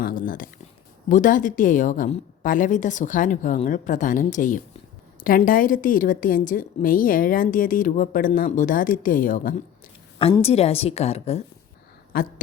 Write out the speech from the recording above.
ആകുന്നത്. ബുധാദിത്യ യോഗം പലവിധ സുഖാനുഭവങ്ങൾ പ്രദാനം ചെയ്യും. 2025 മെയ് 7-ാം തീയതി രൂപപ്പെടുന്ന ബുധാദിത്യ യോഗം 5 രാശിക്കാർക്ക്.